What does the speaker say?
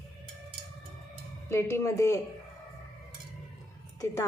प्लेटीमध्ये ते.